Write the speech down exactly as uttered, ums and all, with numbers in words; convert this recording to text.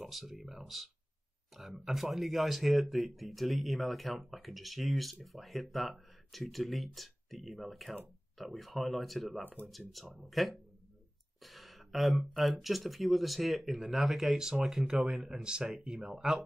Lots of emails. Um, and finally, guys, here, the, the delete email account I can just use if I hit that to delete the email account that we've highlighted at that point in time, okay? Um, and just a few others here in the navigate, so I can go in and say email out.